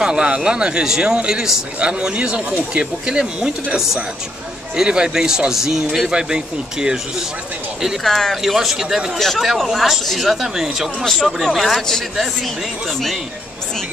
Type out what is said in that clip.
Falar, lá na região eles harmonizam com o quê? Porque ele é muito versátil. Ele vai bem sozinho, ele vai bem com queijos. Eu acho que deve ter até alguma, exatamente, alguma sobremesa que ele deve ir bem também. Sim.